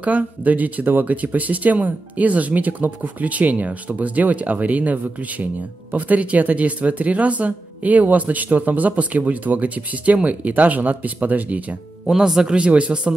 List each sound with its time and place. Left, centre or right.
0.0 s speech: right
12.1 s speech: centre
12.5 s speech: right